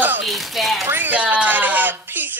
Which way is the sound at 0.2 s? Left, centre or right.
Centre.